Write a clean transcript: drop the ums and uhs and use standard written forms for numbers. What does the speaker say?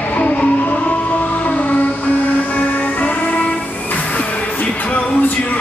If you close your